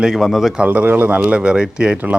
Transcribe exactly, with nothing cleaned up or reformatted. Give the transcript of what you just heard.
ലേക്ക് വന്നത് കളറുകൾ നല്ല വെറൈറ്റി ആയിട്ടുള്ള.